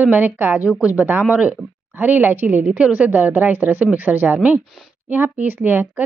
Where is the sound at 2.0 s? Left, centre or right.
Right.